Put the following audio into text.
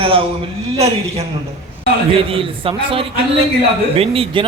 നേതാവും എല്ലാവരും ഇരിക്കാനുണ്ട്. വേദിയിൽ സംസാരിക്കുന്നത് ബെന്നി.